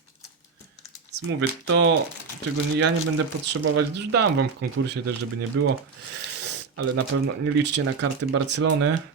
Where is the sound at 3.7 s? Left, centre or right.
Right.